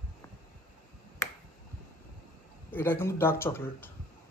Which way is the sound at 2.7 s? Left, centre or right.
Centre.